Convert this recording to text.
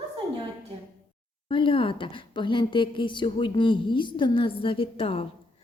На заняття. Малята, погляньте, який сьогодні гість до нас завітав.